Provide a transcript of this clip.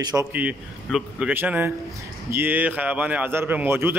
Shop की location है, ये ख़याबान आज़र पे मौजूद है।